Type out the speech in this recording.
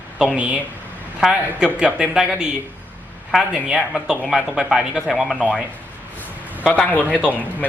ตรงนี้ ถ้าเกือบเกือบเต็มได้ก็ดี ถ้าอย่างเงี้ยมันตกลงมาตรงปลายๆนี้ก็แสดงว่ามันน้อย ก็ตั้งรถให้ตรงไม่